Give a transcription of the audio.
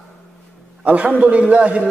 Alhamdulillahi.